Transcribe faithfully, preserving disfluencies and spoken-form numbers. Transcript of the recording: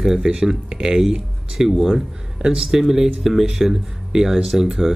Coefficient A two one, and stimulated emission, the Einstein coefficient.